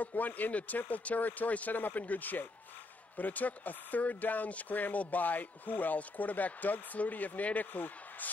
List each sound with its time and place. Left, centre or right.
0.0 s speech: left